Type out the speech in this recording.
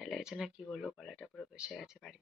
লেগেছে না কি বলবো, গলাটা পুরো বসে গেছে বাড়ি।